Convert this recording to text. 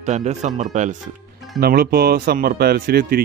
സുൽത്താന്റെ summer palace. നമ്മളിപ്പോൾ summer പാലസിൽ.